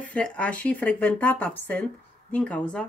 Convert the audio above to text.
A și frecventat absent din cauza